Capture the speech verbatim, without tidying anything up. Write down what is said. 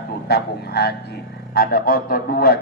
Tabung haji, ada oto dua.